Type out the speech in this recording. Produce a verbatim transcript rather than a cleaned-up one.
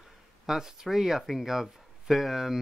That's three I think I've um,